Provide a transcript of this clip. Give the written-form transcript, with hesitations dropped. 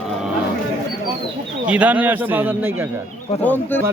কি ধান নিয়ে আসছে? বাজার নাই কাকা।